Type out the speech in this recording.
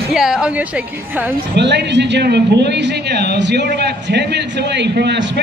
Yeah, I'm gonna shake his hand. Well, ladies and gentlemen, boys and girls, you're about 10 minutes away from our special.